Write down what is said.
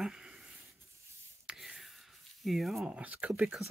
Yeah, it could be because